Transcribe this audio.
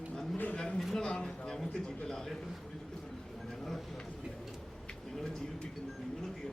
നന്മകൾ, കാരണം നിങ്ങളാണ് ഞങ്ങൾക്ക് ജീവ. ലാലേട്ടൻ ഇവിടെ ഇരിക്കുന്നുണ്ടെങ്കിലും ഞങ്ങളൊക്കെ ഇരിക്കുന്നുണ്ടെങ്കിലും ഞങ്ങളെ ജീവിപ്പിക്കുന്നത് നിങ്ങൾ.